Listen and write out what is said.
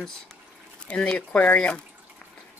In the aquarium.